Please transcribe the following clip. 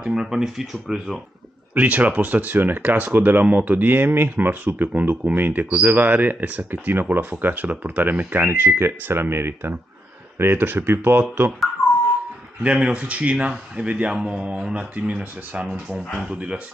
Nel panificio ho preso, lì c'è la postazione, casco della moto di Emi, marsupio con documenti e cose varie e il sacchettino con la focaccia da portare ai meccanici che se la meritano. Dietro c'è Pipotto. Andiamo in officina e vediamo un attimino se sanno un po' un punto della